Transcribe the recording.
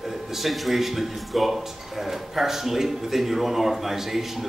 The situation that you've got personally within your own organisation, the